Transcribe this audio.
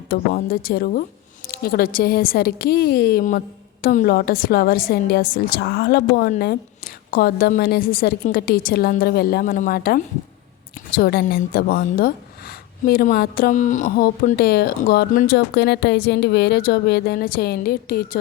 ఎంత బాగుందో చెరువు. ఇక్కడ వచ్చేసరికి మొత్తం లోటస్ ఫ్లవర్స్ అండి, అసలు చాలా బాగున్నాయి. కోద్దాం అనేసేసరికి ఇంకా టీచర్లు అందరూ వెళ్ళామన్నమాట. చూడండి ఎంత బాగుందో. మీరు మాత్రం హోప్ ఉంటే గవర్నమెంట్ జాబ్కైనా ట్రై చేయండి, వేరే జాబ్ ఏదైనా చేయండి. టీచర్.